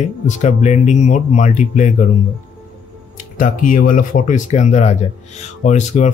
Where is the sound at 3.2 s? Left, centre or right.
Left.